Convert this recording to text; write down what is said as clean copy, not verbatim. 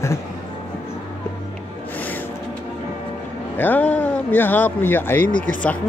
Ja, wir haben hier einige Sachen.